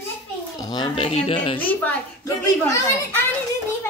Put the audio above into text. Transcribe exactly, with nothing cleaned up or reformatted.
Oh, I bet he does. Levi, go get Levi. I want to do Levi.